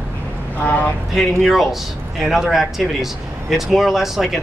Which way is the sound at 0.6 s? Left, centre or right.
Left.